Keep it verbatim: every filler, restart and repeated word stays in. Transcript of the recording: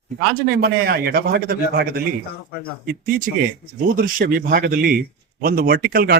ಗಾಜಿನ ಮನೆಯ ಎಡಭಾಗದ ವಿಭಾಗದಲ್ಲಿ ಇತ್ತೀಚೆಗೆ ಭೂದೃಶ್ಯ ವಿಭಾಗದಲ್ಲಿ ಒಂದು ವರ್ಟಿಕಲ್ ಗಾರ್ಡನ್.